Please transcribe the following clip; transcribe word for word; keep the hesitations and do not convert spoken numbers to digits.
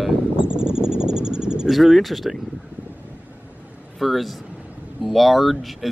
It's really interesting. For as large as